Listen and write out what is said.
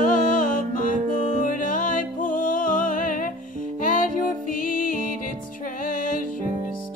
Love, my Lord, I pour at your feet its treasures.